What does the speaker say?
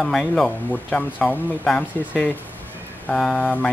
Máy lổ 168cc, máy.